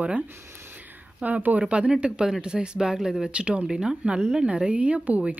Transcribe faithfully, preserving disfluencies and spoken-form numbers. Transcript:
போகிறேன். இப்போ ஒரு பதினெட்டுக்கு பதினெட்டு சைஸ் பேக்கில் இது வச்சுட்டோம் அப்படின்னா நல்லா நிறைய பூ வைக்கும்.